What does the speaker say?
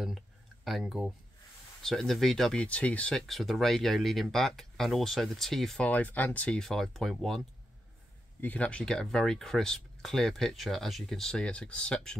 Angle. So in the VW T6 with the radio leaning back, and also the T5 and T5.1, you can actually get a very crisp, clear picture. As you can see, it's exceptionally